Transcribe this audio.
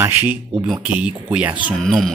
Mache oubyen w keyi kokoye a sou non moun.